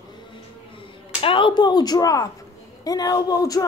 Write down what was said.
Elbow drop! An elbow drop.